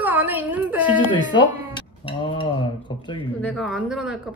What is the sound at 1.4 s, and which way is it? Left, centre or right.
Speech, centre.